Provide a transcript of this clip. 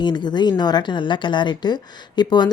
இருக்குது. இன்னொரு வாட்டி நல்லா கிளறிட்டு இப்போ வந்து.